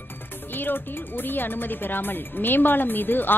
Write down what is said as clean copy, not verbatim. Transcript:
ஈரோட்டில் உரிய அனுமதி பெறாமல் மேம்பாலம் மீது.